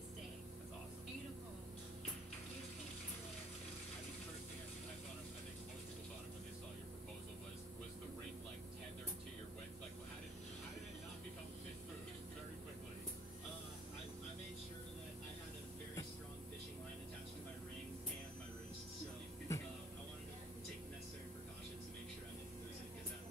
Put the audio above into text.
That's awesome. Beautiful. Beautiful. I mean, first thing I thought of, I think most people thought of when they saw your proposal was the ring like tethered to your wet? Like, how did it not become fish food very quickly? I made sure that I had a very strong fishing line attached to my ring and my wrist, so I wanted to take the necessary precautions to make sure I didn't lose it, because that